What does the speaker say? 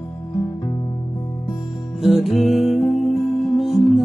너를.